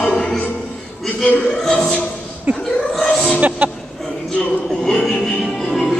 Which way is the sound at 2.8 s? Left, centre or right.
Centre.